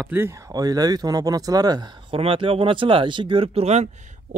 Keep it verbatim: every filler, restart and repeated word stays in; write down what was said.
Hurmatli oilaviy ton obunachilari, hurmatli obunachilar, ishi ko'rib turgan.